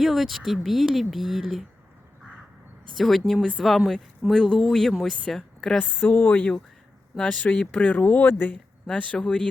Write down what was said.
Білочки білі-білі. Сьогодні ми з вами милуємося красою нашої природи, нашого рідного.